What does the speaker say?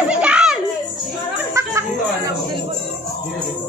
Si Jan!